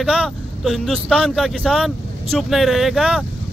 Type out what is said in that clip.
तो हिंदुस्तान का किसान चुप नहीं रहेगा।